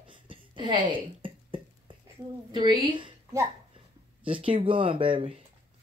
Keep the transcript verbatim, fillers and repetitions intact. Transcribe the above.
Hey. Three. No. Just keep going, baby.